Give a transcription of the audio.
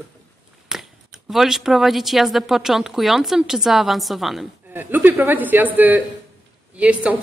Wolisz prowadzić jazdę początkującym czy zaawansowanym? Lubię prowadzić jazdy jeźdźcom,